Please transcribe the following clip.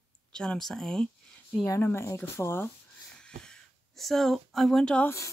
Déanaimse é, ní dhearna mé é go fóill. So I went off.